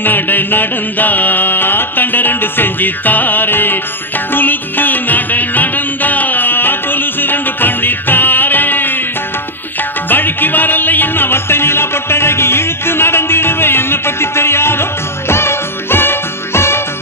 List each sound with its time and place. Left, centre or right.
0.0 s music: left
10.0 s music: left